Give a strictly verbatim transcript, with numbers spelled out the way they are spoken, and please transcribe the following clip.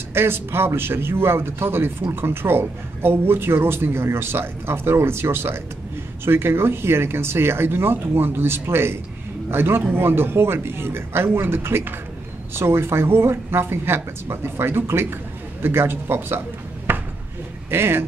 As publisher, you have the totally full control of what you're hosting on your site. After all, it's your site. So you can go here and can say, I do not want to display, I do not want the hover behavior, I want the click. So if I hover, nothing happens, but if I do click, the gadget pops up. And